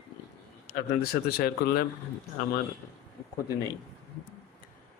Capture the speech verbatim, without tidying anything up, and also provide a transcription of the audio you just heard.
আপনাদের সাথে শেয়ার করলে আমার ক্ষতি নেই।